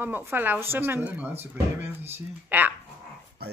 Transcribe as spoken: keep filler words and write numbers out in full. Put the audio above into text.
Og morfar Lause, men Der er stadig meget tilbage, vil jeg så sige. Ja.